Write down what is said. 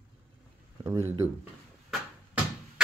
I really do.